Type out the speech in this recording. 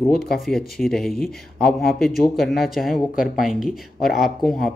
Growth काफ़ी अच्छी रहेगी। आप वहाँ पे जो करना चाहें वो कर पाएंगी और आपको वहाँ।